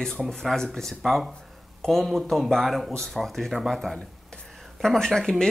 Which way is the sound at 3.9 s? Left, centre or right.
Centre.